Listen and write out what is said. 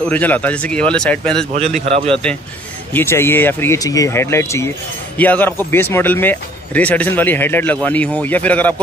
Original आता है। जैसे कि ये वाले साइड पैनल्स बहुत जल्दी ख़राब हो जाते हैं, ये चाहिए या फिर ये चाहिए, हेडलाइट चाहिए, या अगर आपको बेस मॉडल में रेस एडिशन वाली हेडलाइट लगवानी हो, या फिर अगर आपको।